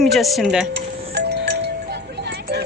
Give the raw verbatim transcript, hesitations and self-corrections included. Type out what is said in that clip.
Yapmayacağız şimdi.